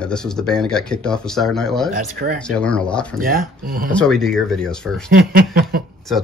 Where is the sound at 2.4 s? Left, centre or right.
Centre.